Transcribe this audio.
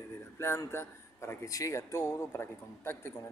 la planta, para que llegue a todo, para que contacte con el